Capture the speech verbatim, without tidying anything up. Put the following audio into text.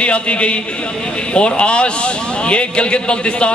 आती गई और आज ये गिलगित बल्तिस्तान।